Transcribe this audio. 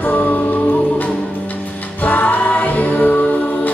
By you.